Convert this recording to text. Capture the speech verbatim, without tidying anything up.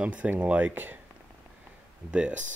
Something like this.